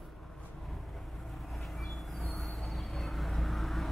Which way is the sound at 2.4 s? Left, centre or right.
Centre.